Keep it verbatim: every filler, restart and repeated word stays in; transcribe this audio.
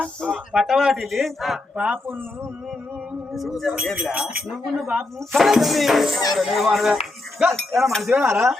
పట్టవాటిలి బాపు. ఏందిరా? నువ్వు బాపు. ఏనా మనిషివేనారా?